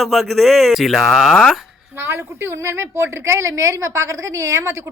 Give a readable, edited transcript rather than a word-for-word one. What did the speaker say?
பாக்குதே. ஷீலா, 4 குட்டி உண்மையாலுமே போட்டிருக்க இல்ல மேரிமா பாக்குறதுக்கு நீ ஏமாத்தி?